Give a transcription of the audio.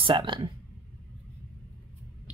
7.